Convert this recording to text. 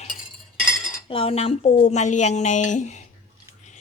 เรานำปูมาเรียงใน